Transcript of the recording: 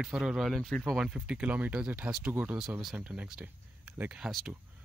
For a Royal Enfield for 150 kilometers, it has to go to the service center next day. Like, has to.